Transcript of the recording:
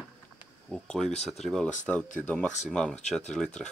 u koji bi se trebalo staviti do maksimalno 4 litre.